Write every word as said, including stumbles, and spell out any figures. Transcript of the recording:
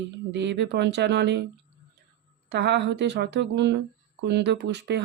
দেব পঞ্চাননে। তাহা হতে শতগুণ কুন্দ পুষ্পে।